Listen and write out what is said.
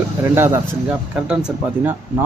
ரெண்டாவது ஆப்ஷனுங்க. Correct answer பார்த்தீங்கன்னா.